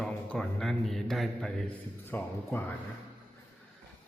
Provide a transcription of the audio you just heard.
องก่อนหน้านี้ได้ไป12กว่านะ